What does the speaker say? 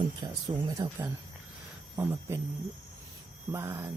จะสูงไม่เท่ากัน เพราะมันเป็น บ้าน